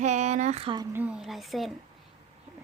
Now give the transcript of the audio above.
แท้นะคะนี่ลายเส้น